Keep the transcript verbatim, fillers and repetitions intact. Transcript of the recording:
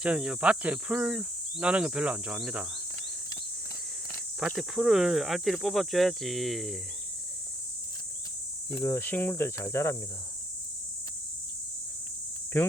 저는 이 밭에 풀 나는 거 별로 안 좋아합니다. 밭에 풀을 알뜰히 뽑아줘야지 이거 식물들이 잘 자랍니다. 병.